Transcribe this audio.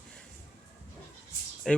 এই।